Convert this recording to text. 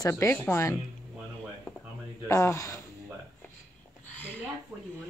So It's a big one. 16 went away. How many does he have left? So you have 41.